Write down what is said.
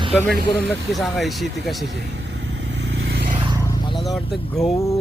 Comment करून नक्की सांगा ही शेती कशाची आहे. मला तर वाटतं गहू.